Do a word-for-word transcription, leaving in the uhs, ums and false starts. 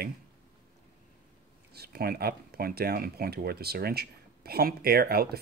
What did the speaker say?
Just point up, point down, and point toward the syringe. Pump air out the